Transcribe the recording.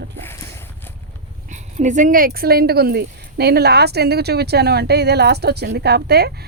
నిజంగా ఎక్సలెంట్గా ఉంది. నేను లాస్ట్ ఎందుకు చూపించాను అంటే ఇదే లాస్ట్ వచ్చింది. కాకపోతే.